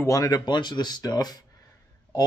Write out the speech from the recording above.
Wanted a bunch of the stuff.